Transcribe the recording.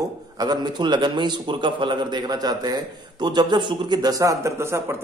अगर मिथुन लगन में ही शुक्र का फल अगर देखना चाहते हैं तो जब जब शुक्र की दशा अंतर्दशा।